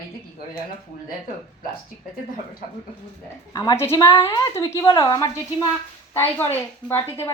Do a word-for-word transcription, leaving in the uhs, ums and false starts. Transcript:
বাড়িতে কি করে জানো, ফুল দেয় তো প্লাস্টিক আছে, তারপর ঠাকুরকে ফুল দেয়। আমার জেঠিমা, হ্যাঁ তুমি কি বলো, আমার জেঠিমা তাই করে বাটিতে।